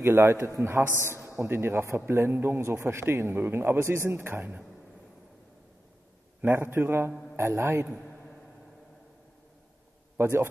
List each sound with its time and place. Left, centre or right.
0.0 s a man's voice: right
2.7 s a man's voice: right
6.4 s a man's voice: right
10.1 s a man's voice: right